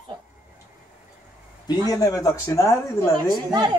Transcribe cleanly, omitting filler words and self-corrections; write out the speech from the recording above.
Πήγαινε με το αξινάρι, δηλαδή. Με το αξινάρι.